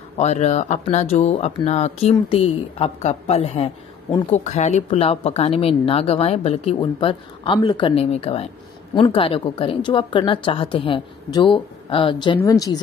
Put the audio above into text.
और अपना जो अपना कीमती आपका पल है उनको ख्याली पुलाव पकाने में ना गंवाएं, बल्कि उन पर अमल करने में गंवाएं। उन कार्यों को करें जो आप करना चाहते हैं, जो जेन्युइन चीजें।